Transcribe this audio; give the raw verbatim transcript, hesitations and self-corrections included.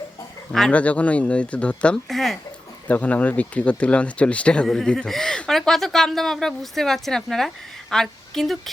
আমরা যখন ওই নদীতে ধরতাম, হ্যাঁ, তখন আমরা বিক্রি করতে গেলে আমাদের চল্লিশ টাকা করে দিত। মানে কত কম দাম আপনারা বুঝতে পারছেন আপনারা। আর কিন্তু।